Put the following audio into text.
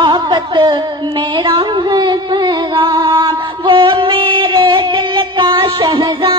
शौकत मेरा है पैगाम, वो मेरे दिल का शहज़ादा।